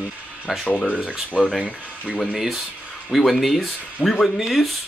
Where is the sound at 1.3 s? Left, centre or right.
Centre.